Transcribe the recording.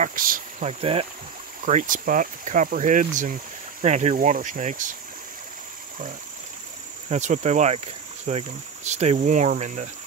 Rocks like that. Great spot for copperheads and around here watersnakes. But that's what they like, so they can stay warm in the